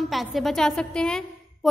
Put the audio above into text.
पैसे बचा सकते हैं।